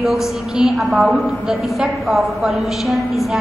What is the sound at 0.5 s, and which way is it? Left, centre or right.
A woman's voice, centre.